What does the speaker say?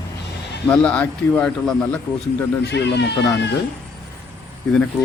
നല്ല ആക്റ്റീവായിട്ടുള്ള നല്ല ക്രോസിംഗ് ടെൻഡൻസിയുള്ള മുട്ടനാണിത്. ഇതിനെ.